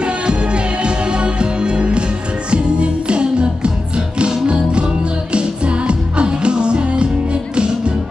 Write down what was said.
ฉันนั้นเจอมาปล่อยเธอเข้ามาคบแล้วก็จากไปฉันนั้นโดนมา